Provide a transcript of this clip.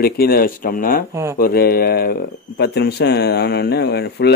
இப்படி கீழே வச்சிட்டோம்னா ஒரு 10 நிமிஷம் ஆனோடனே ஃபுல்லாக.